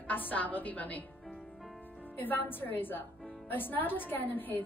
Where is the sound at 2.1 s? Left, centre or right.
Left.